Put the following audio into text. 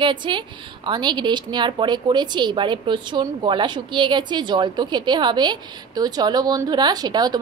গেছে, অনেক রেস্ট নেওয়ার পরে করেছি। এইবারে প্রচণ্ড গলা শুকিয়ে গেছে, জল তো খেতে হবে। তো চলো বন্ধুরা, সেটাও।